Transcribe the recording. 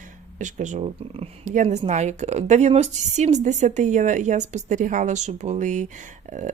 Я ж кажу, я не знаю, 97 з 10 я спостерігала, що були.